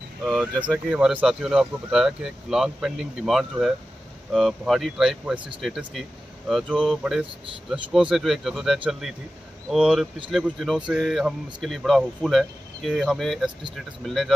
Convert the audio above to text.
जैसा कि हमारे साथियों ने आपको बताया कि एक long pending demand जो है पहाड़ी ट्राइब को एसटी स्टेटस की, जो बड़े दशकों से जो एक जदोजहद चल रही थी और पिछले कुछ दिनों से हम इसके लिए बड़ा होपफुल है कि हमें एसटी स्टेटस मिलने जा।